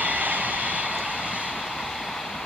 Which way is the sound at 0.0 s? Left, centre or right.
Right.